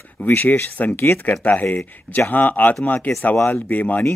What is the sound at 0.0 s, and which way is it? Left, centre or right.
Speech, left.